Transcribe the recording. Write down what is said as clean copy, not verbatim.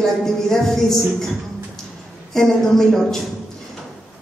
La actividad física en el 2008.